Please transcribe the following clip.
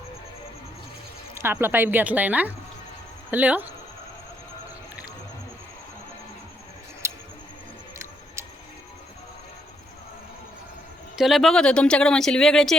आपला पाईप घेतलाय ना. हॅलो, तुला बघतो तुमच्याकडे म्हणशील वेगळेचे.